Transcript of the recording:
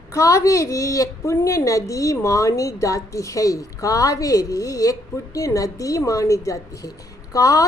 कावेरी एक पुण्य नदी मानी जाती है. कावेरी एक पुण्य नदी मानी जाती है.